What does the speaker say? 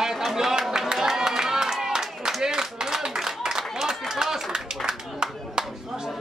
Está melhor, está melhor, vamos lá. Confiança, vamos. Costa, costa.